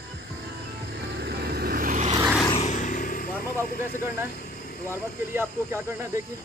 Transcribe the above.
Warm up आपको कैसे करना है, तो वार्म अप के लिए आपको क्या करना है, देखिए।